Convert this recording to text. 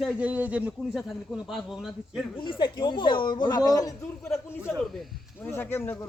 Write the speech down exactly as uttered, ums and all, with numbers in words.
এই যে এই যে এমনি কুনিসা থাকলে কোনো বাঁচবো না কিছু। কুনিসা কি হবো? কুনিসা হইবো না তো। খালি জোর করে কুনিসা করবেন। কুনিসা কেমনে করবো?